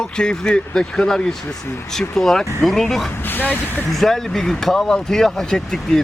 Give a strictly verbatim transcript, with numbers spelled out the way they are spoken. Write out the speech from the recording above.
Çok keyifli dakikalar geçirirsiniz. Çift olarak yorulduk. Ve acıktık. Güzel bir kahvaltıyı hak ettik diye.